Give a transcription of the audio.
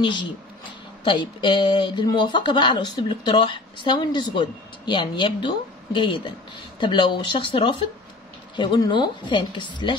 طيب للموافقة بقى على أسلوب الاقتراح sounds good، يعني يبدو جيدا. طب لو شخص رافض هيقول no thanks، لا.